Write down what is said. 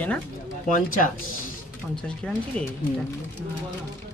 না? 50। 50 গ্রাম কি রে?